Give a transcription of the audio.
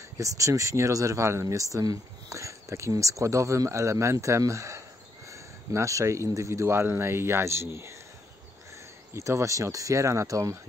Jest czymś nierozerwalnym, jest tym takim składowym elementem naszej indywidualnej jaźni. I to właśnie otwiera na tą